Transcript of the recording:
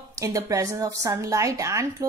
In the presence of sunlight and